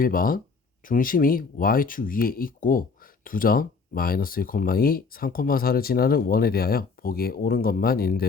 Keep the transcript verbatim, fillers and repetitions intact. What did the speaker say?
일 번 중심이 y축 위에 있고 두 점 마이너스 일, 이, 삼, 사를 지나는 원에 대하여 보기에 옳은 것만 있는데.